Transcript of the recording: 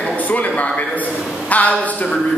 Hope Soul in Barbados has to be.